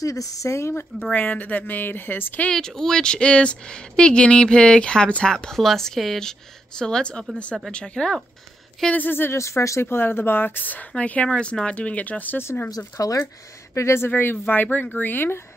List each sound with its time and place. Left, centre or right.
0.0 s speech: left
1.1 s speech: left
2.5 s speech: centre
8.9 s speech: left
9.4 s speech: left
12.6 s speech: left
13.7 s speech: left